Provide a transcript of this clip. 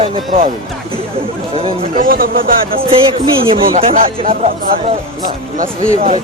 Неправильно. Це він Це як мінімум, так? На своїх.